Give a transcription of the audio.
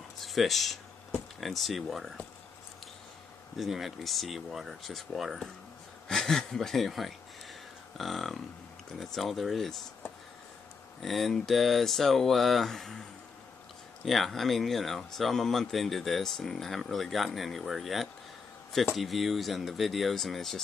It's fish and seawater. It doesn't even have to be seawater, it's just water. But anyway, but that's all there is. And yeah, I mean, you know, so I'm a month into this and I haven't really gotten anywhere yet. 50 views on the videos. I mean, it's just